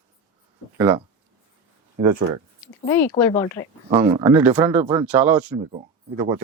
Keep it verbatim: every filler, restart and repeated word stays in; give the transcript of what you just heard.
ఇలా ఇదో చూడండి. ఇది కూడా ఈక్వల్ బార్డర్. అవును, అన్ని డిఫరెంట్ డిఫరెంట్ చాలా వచ్చింది మీకు. ఇది ఒక.